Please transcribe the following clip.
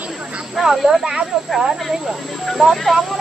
ដល់លើដើមនោះច្រើននេះដល់សង។